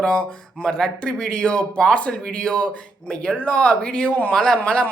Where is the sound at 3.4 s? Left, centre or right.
Left.